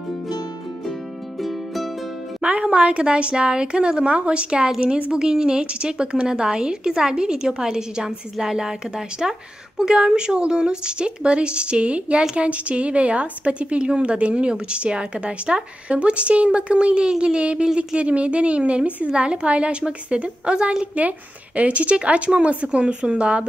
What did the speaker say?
Merhaba arkadaşlar, kanalıma hoş geldiniz. Bugün yine çiçek bakımına dair güzel bir video paylaşacağım sizlerle arkadaşlar. Bu görmüş olduğunuz çiçek barış çiçeği, yelken çiçeği veya spathiphyllum da deniliyor bu çiçeğe arkadaşlar. Bu çiçeğin bakımı ile ilgili bildiklerimi, deneyimlerimi sizlerle paylaşmak istedim. Özellikle çiçek açmaması konusunda,